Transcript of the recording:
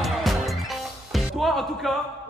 Toi, en tout cas.